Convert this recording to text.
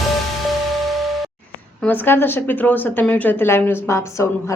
નમસ્કાર દર્શક મિત્રો, સત્યમેવ જયતે લાઈવ ન્યૂઝમાં આપ સૌનું.